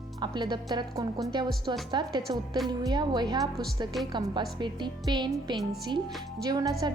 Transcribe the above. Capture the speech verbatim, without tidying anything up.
आपल्या दप्तरात कोणकोणत्या वस्तू असतात त्याचं उत्तर लिहूया. वह्या, पुस्तके, कंपासपेटी, पेन, पेन्सिल, जेवणाचा.